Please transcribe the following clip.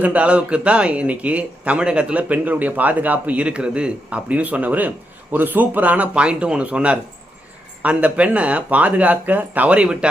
அளவுக்கு தான் இன்னைக்கு தமிழகத்தில் பெண்களுடைய பாதுகாப்பு இருக்கிறது அப்படின்னு சொன்னவர் ஒரு சூப்பரான பாயிண்ட்டும் ஒன்று சொன்னார். அந்த பெண்ணை பாதுகாக்க தவறி விட்டார்.